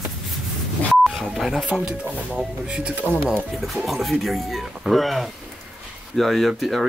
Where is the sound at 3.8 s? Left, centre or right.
Centre.